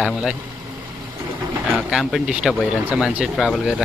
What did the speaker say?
मलाई। काम पनि डिस्टर्ब भइरहन्छ, मान्छे ट्राभल गरेर।